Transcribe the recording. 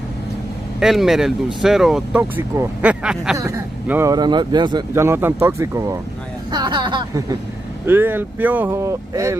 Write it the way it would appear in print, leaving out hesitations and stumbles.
Elmer, el dulcero tóxico. No, ahora no, ya no tan tóxico. No, ya no. Y el Piojo, el